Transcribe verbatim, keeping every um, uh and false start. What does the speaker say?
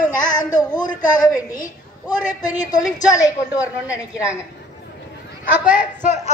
அந்த ஊருக்காக வேண்டி ஒரு பெரிய தொழிற்சாலை கொண்டு வரணும்னு நினைக்கிறாங்க. அப்ப.